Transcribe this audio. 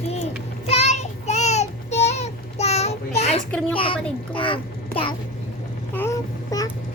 Ice cream yung kapatid ko.